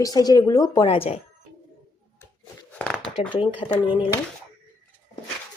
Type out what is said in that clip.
সাইজের এগুলোও পরা যায়। একটা ড্রয়িং খাতা নিয়ে নিলাম।